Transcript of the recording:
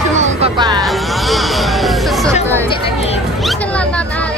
ชั่วโมงกว่าๆสุดๆเลย 7 นาที ขึ้นลอนดอนอาย.